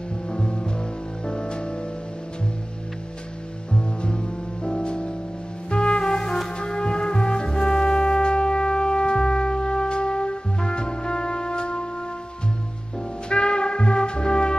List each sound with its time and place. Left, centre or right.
0.3 s music: left
3.7 s music: left
13.3 s music: left